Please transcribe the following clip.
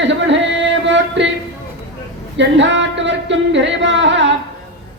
சிவனே போற்றி. எந்நாட்டவர்க்கும் இறைவாக.